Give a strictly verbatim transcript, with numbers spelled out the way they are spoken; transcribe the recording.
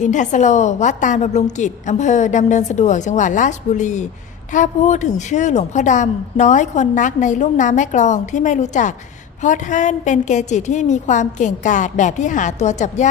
อินทสโล วัดตาลบำรุงกิจ อำเภอดำเนินสะดวก จังหวัดราชบุรี ถ้าพูดถึงชื่อหลวงพ่อดำ น้อยคนนักในลุ่มน้ำแม่กลองที่ไม่รู้จัก เพราะท่านเป็นเกจิที่มีความเก่งกาจแบบที่หาตัวจับยาก